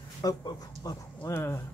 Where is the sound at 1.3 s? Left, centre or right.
Left.